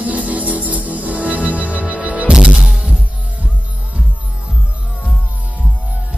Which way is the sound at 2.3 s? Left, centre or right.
Right.